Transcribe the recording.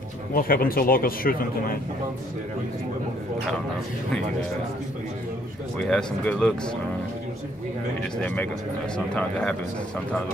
What happened to Luka's shooting tonight? I don't know. We had some good looks. We just didn't make them. Sometimes it happens. Sometimes.